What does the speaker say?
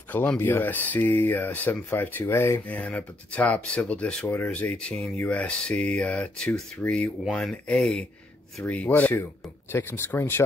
Columbia, USC 752A, and up at the top, Civil Disorders 18 USC 231A 32. Take some screenshots.